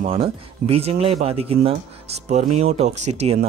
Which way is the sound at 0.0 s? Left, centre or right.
Right.